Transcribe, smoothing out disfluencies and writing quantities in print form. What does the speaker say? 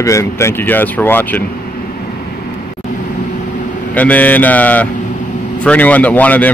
And thank you guys for watching. And then for anyone that wanted the